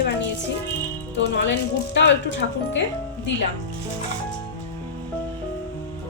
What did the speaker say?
বানিয়েছি, তো নলেন গুড়টাও একটু ঠাকুরকে দিলাম।